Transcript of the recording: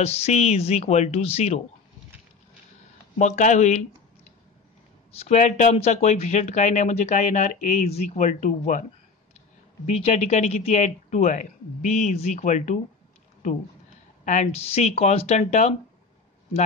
C is equal to zero. मग काय होईल? Square टर्मचा coefficient काय नाही, म्हणजे काय येणार? A is equal to one. बीच्या ठिकाणी किती आहे? टू आहे. B is equal to two and c constant term.